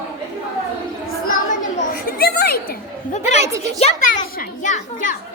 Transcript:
З нами не можна. Давайте. Вибирайте, я перша. Я.